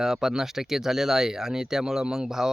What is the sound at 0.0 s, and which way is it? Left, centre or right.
Speech, centre.